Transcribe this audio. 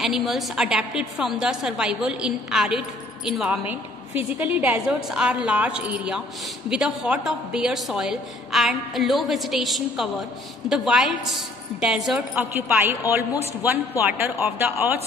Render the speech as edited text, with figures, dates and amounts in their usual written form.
Animals adapted from the survival in arid environment. Physically, deserts are large area with a hot of bare soil and low vegetation cover. The wild desert occupy almost one quarter of the earth's.